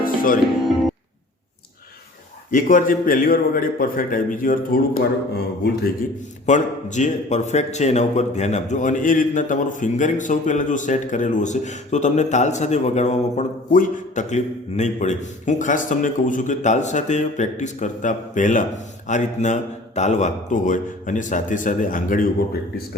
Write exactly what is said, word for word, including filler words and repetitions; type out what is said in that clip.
Sorry, એકવાર જે પહેલી વાર વગાડી પરફેક્ટ આવી, બીજી વાર થોડુંક વાર અ, ભૂલ થઈ ગઈ, પણ જે પરફેક્ટ છે એના ઉપર ધ્યાન આપજો. અને એ રીતના તમારું ફિંગરિંગ સૌ પહેલાં જો સેટ કરેલું હશે તો તમને તાલ સાથે વગાડવામાં પણ કોઈ તકલીફ નહીં પડે. હું ખાસ તમને કહું છું કે તાલ સાથે પ્રેક્ટિસ કરતાં પહેલાં આ રીતના તાલ વાગતો હોય અને સાથે સાથે આંગળીઓ ઉપર પ્રેક્ટિસ.